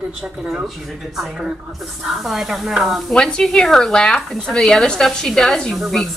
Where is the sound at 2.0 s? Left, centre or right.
Centre.